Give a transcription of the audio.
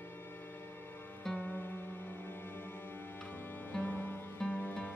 (no speech)